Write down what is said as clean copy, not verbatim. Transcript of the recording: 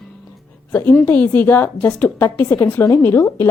So ఇంత ఈజీగా just 30 సెకండ్స్లోనే మీరు ఇలా.